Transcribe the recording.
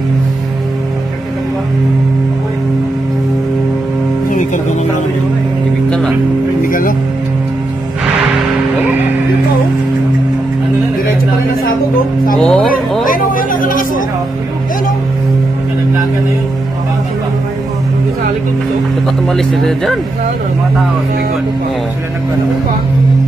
Ano yung karga ng ano? Chemical na. Chemical na? Dito oh. Diretso pa rin ang sabog oh. Sabog Oo, pa rin. oo. Ayun oh, ayun oh, malakas oh. Ayun oh. Nalaglagan na yun. Sa likod ito. Dapat umalis sila dyan. Mga tao sa likod. Oo. Sila nag-ano.